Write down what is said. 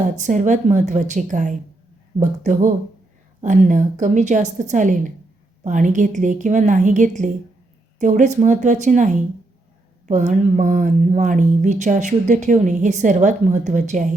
सर्वात महत्त्वाचे काय? भक्त हो, अन्न कमी जास्त चालेल, पाणी घेतले किंवा नाही घेतले तेवढेच महत्त्वाचे नाही, पण मन, वाणी, विचार शुद्ध ठेवणे हे सर्वात महत्त्वाचे आहे.